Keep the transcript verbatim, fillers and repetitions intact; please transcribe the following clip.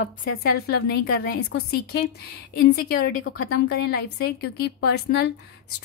Self love नहीं कर रहे हैं, इसको सीखें, इनसिक्योरिटी को ख़त्म करें लाइफ से, क्योंकि पर्सनल।